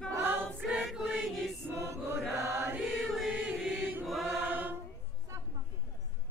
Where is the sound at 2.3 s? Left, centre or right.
Right.